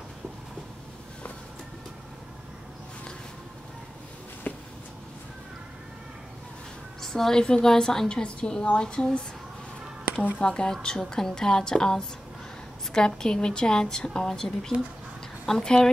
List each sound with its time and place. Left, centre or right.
4.5 s a sound: left
7.0 s a woman's voice: centre
10.4 s a woman's voice: centre